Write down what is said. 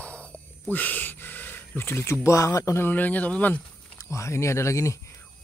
Wih, lucu-lucu banget ondel-ondelnya teman-teman. Wah, ini ada lagi nih.